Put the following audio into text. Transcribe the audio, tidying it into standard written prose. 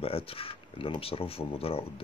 être اللي أنا مصرفه في المضارع قدام.